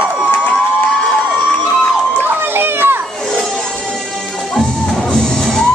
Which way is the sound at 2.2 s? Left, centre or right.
Right.